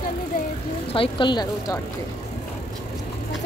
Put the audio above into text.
Cycle ले लो जाके।